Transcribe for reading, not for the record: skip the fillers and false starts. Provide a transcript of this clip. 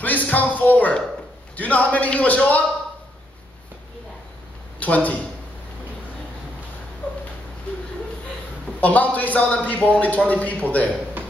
Please come forward. Do you know how many people show up? 20. Among 3,000 people, only 20 people there.